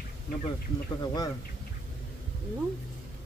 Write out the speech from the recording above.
No, pues no estás aguada. No.